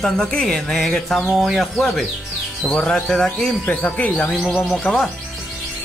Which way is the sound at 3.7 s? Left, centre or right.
Left.